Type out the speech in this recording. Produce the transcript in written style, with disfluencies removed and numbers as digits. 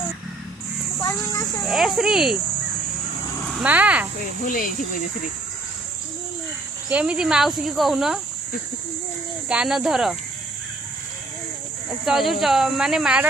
ଏ ଶ୍ରୀ ମା। ଭୁଲ ହେଇଛି କହିଦେ ଶ୍ରୀ। କେମିତି ମାଉସୀ କି କହୁନ, କାନ ଧର। ଯୋଉ ମାନେ ମାଡ଼।